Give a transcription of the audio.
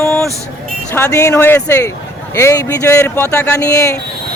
মানুষ স্বাধীন হয়েছে। এই বিজয়ের পতাকা নিয়ে।